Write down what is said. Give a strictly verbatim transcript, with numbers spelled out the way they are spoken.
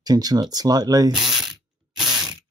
Tension it slightly.